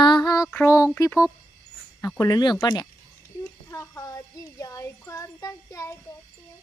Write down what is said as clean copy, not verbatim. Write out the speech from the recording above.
ครองพิภพ อ่ะคนละเรื่องป่ะเนี่ย ยุทธหาดยิ่งใหญ่ความตั้งใจเด็ดเดี่ยว